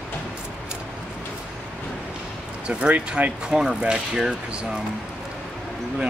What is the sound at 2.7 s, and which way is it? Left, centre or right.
Speech, right.